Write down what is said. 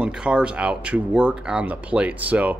Cars out to work on the plate. So